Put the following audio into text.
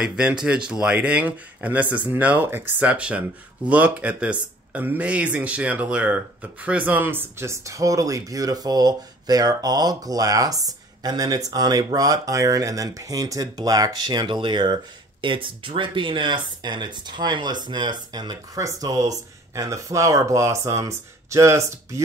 Vintage lighting, and this is no exception. Look at this amazing chandelier. The prisms, just totally beautiful. They are all glass, and then it's on a wrought iron and then painted black chandelier. Its drippiness and its timelessness and the crystals and the flower blossoms, just beautiful.